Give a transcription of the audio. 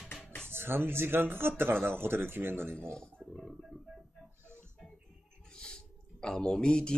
3時間かかったからな、ホテル決めんのにも。あ、もうミーティ